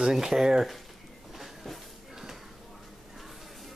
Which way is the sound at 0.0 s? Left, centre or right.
Centre.